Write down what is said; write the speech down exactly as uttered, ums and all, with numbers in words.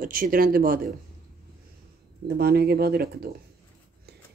अच्छी तरह दबा दो। दबाने के बाद रख दो।